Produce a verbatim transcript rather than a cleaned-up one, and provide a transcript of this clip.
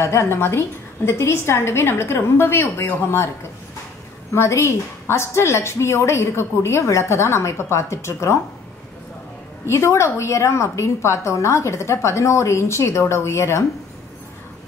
அந்த மாதிரி அந்த த்ரீ ஸ்டாண்டுமே நம்மளுக்கு ரொம்பவே உபயோகமாக இருக்குது. மாதிரி அஷ்டலக்ஷ்மியோட இருக்கக்கூடிய விளக்கை தான் நம்ம இப்போ பார்த்துட்ருக்குறோம். இதோட உயரம் அப்படின்னு பார்த்தோம்னா கிட்டத்தட்ட பதினோரு இன்ச்சு இதோட உயரம்.